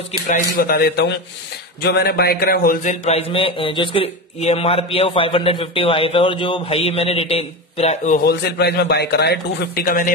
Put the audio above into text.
उसकी प्राइस भी बता देता हूँ। जो मैंने बाय करा है होलसेल प्राइस में, जो इसकी MRP है वो 555 है, और जो भाई मैंने retail wholesale price में बाय करा है 250 का मैंने।